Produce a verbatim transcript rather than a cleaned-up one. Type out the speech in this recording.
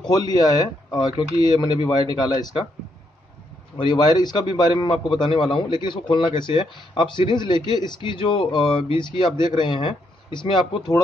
खोल लिया है क्योंकि ये मैंने अभी वायर निकाला है इसका, और ये वायर इसका भी बारे में मैं आपको बताने वाला हूँ। लेकिन इसको खोलना कैसे है, आप सिरिंज लेके इसकी जो बीच की आप देख रहे हैं, इसमें आपको थोड़ा।